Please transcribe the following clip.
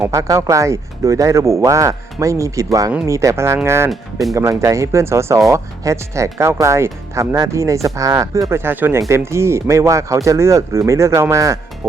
ของพรรคก้าวไกล โดยได้ระบุว่าไม่มีผิดหวังมีแต่พลังงาน เป็นกำลังใจให้เพื่อนสส#ก้าวไกลทำหน้าที่ในสภาเพื่อประชาชนอย่างเต็มที่ไม่ว่าเขาจะเลือกหรือไม่เลือกเรามา